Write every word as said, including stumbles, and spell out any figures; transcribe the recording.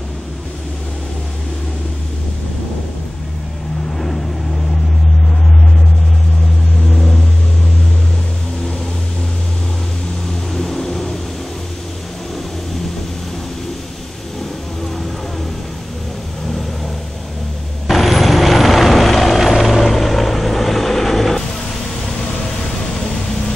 (no speech)